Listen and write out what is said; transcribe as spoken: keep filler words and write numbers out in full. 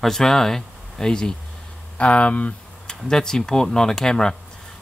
I just went, oh, yeah, easy. Um, that's important on a camera.